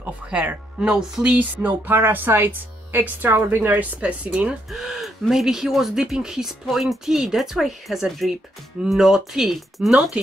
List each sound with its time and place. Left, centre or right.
0.0 s speech: right
4.6 s speech: centre